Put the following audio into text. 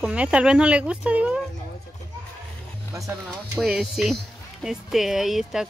Comer, tal vez no le gusta, digo. Va a ser una bolsa. Pues sí, ahí está.